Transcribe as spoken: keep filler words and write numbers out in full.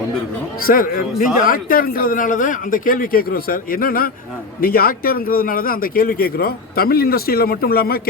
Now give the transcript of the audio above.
வந்திருக்கிறோம். சார், நீங்கள் ஆக்டருங்கிறதுனால தான் அந்த கேள்வி கேட்குறோம் சார். என்னன்னா, நீங்கள் ஆக்டருங்கிறதுனால தான் அந்த கேள்வி கேட்குறோம். தமிழ் இண்டஸ்ட்ரியில் மட்டும் இல்லாமல்.